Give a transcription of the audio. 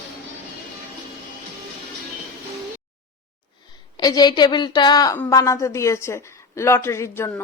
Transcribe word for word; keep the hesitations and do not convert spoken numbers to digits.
এই যে এই টেবিলটা বানাতে দিয়েছে লটারির জন্য।